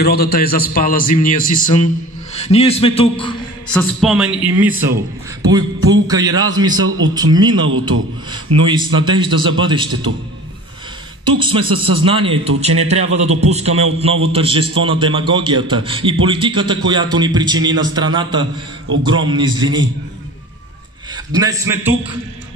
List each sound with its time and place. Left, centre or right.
0.0 s a man's voice: left
3.7 s a man's voice: centre
11.3 s a man's voice: centre
21.1 s a man's voice: centre